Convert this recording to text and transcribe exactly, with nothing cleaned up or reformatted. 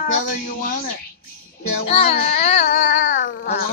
Tell her you want it. Say, I want it. I want.